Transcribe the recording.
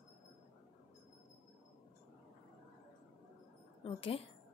Okay.